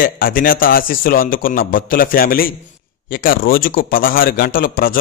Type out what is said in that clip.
అధినేత ఆశీస్సులు అందుకున్న బత్తుల ఫ్యామిలీ ఇక రోజుకు 16 గంటలు ప్రజలు.